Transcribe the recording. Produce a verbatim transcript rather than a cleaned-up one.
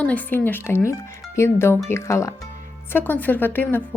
Носіння штанів під довгий халат. Ця консервативна